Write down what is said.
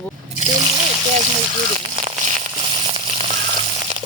তেল দিয়ে পেঁয়াজ মরিচ দিয়ে দেবো।